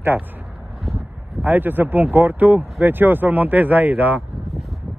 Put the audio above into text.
Uitați. Aici o să pun cortul, WC o să-l montez aici, da?